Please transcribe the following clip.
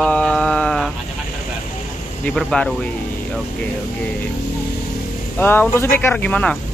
Diperbarui. Oke. Untuk speaker gimana?